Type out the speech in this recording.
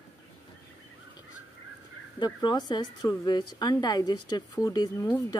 The process through which undigested food is moved